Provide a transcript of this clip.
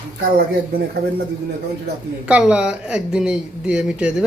কাল্লাকে একদিনে খাবেন না দুদিনে খাবেন সেটা আপনি? কাল্লা একদিনেই দিয়ে মিটিয়ে দেবেন।